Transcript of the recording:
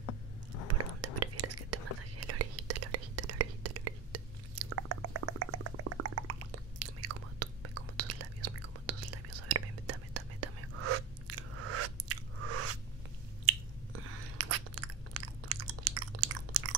¿Por dónde prefieres que te masajee la orejita, la orejita, la orejita, la orejita? Me como tú, me como tus labios, me como tus labios. A ver, dame, dame, dame.